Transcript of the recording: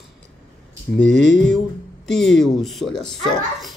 Meu Deus, olha só.